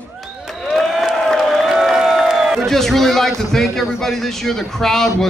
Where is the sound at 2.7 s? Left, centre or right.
Centre.